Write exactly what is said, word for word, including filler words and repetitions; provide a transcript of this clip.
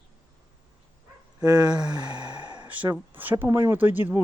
Е, ще, ще, по-моєму, той дід був.